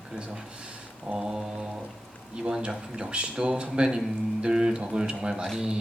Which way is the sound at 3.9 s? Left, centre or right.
Centre.